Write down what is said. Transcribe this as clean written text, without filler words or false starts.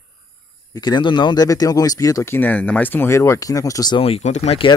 E querendo ou não, deve ter algum espírito aqui, né? Ainda mais que morreram aqui na construção. E conta como é que era.